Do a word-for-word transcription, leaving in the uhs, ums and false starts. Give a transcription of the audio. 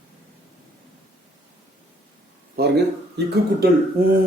பாருங்க, இக்கு குட்டல் ஊ.